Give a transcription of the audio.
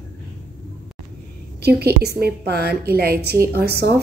क्योंकि इसमें पान, इलायची और सौंफ।